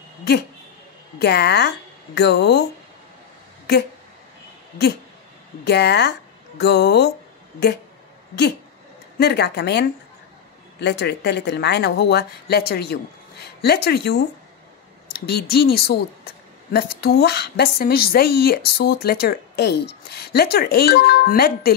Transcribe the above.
ج جا جو ج ج جا جو ج ج. نرجع كمان letter التالت اللي معانا وهو letter U. Letter U بيديني صوت مفتوح بس مش زي صوت letter A. Letter A مد.